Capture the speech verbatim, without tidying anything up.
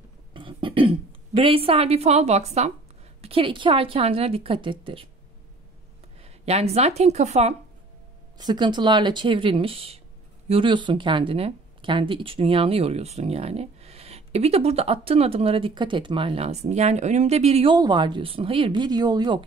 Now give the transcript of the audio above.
Bireysel bir fal baksam bir kere iki ay kendine dikkat et derim. Yani zaten kafan sıkıntılarla çevrilmiş. Yoruyorsun kendini. Kendi iç dünyanı yoruyorsun yani. E bir de burada attığın adımlara dikkat etmen lazım. Yani önümde bir yol var diyorsun. Hayır, bir yol yok.